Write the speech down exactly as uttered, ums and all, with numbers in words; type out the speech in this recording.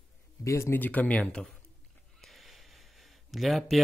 Без медикаментов. Для